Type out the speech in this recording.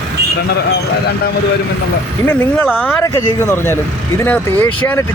Runner രണ്ടാമത് വരുമെന്നുള്ള. ഇനി നിങ്ങൾ ആരൊക്കെ ജയിക്കുമെന്ന് പറഞ്ഞാലും ഇതിനകത്ത് ഏഷ്യാനെറ്റ്.